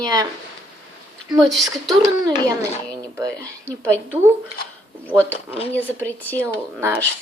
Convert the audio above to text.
Будет физкультура, но я на нее не пойду. Вот, мне запретил наш